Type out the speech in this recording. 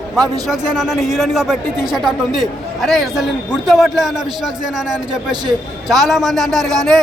మా విశ్వక్సేన్ అన్నని హీరోయిన్గా పెట్టి తీసేటట్టుంది. అరే అసలు నేను గుర్తుపట్టలే అన్న విశ్వక్సేన్ అన్న అని చెప్పేసి చాలా మంది అంటారు. కానీ.